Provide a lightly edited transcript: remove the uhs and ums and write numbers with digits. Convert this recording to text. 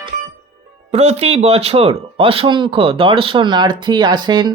প্রতি বছর অসংখ্য দর্শনার্থী আসেন।